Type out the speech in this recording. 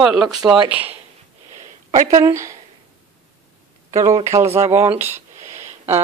What it looks like open. Got all the colours I want.